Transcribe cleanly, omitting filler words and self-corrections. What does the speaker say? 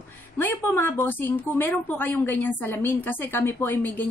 Ngayon po mga bossing, kung meron po kayong ganyan salamin, kasi kami po ay may ganyan.